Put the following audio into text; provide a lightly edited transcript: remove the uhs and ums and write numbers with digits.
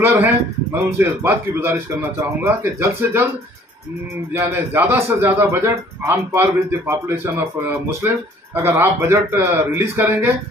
हैं, मैं उनसे इस बात की गुजारिश करना चाहूँगा कि जल्द से जल्द, यानी ज़्यादा से ज़्यादा budget on par with the population of Muslim, अगर आप बजट रिलीज करेंगे।